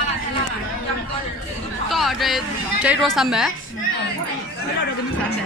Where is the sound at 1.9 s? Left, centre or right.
Centre.